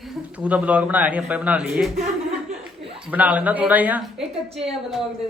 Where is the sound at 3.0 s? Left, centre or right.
Centre.